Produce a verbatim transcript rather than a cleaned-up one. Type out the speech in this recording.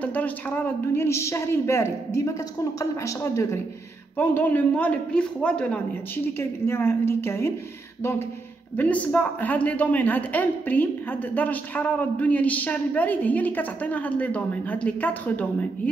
درجه الحرارة الدنيا للشهر البارد ديما كتكون أقل ب عشرة degrés pendant le mois le plus froid de l'année. هادشي اللي كاين اللي كاين. Donc بالنسبة هاد les domaines، هاد M prime، هاد درجه الحرارة الدنيا للشهر البارد هي اللي كتعطينا هاد les domaines، هاد les quatre domaines هي.